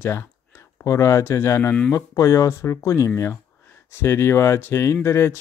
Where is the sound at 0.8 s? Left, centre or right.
Left.